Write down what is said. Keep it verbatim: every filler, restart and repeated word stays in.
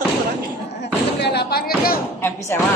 Sembilan delapan kan, Kang? Emfisema.